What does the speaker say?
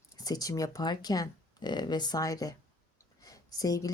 Seçim yaparken vesaire. Sevgili